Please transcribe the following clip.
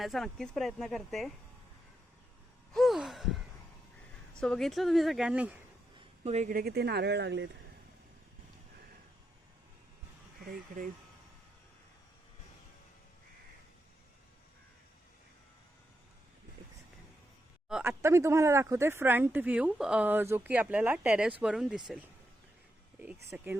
नक्कीच प्रयत्न करते. सो बघितलं तुम्ही सगळ्यांनी, बघा इकडे किती नारळ लागलेत, इकडे इकडे. एक सेकंड. आत्ता मी तुम्हाला दाखवते फ्रंट व्ह्यू, जो की आपल्याला टेरेसवरून दिसेल. एक सेकंड.